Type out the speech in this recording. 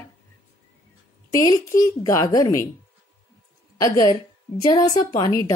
तेल की गागर में अगर जरा सा पानी।